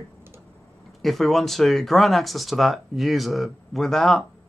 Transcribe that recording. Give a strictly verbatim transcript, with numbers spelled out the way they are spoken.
If we want to grant access to that user without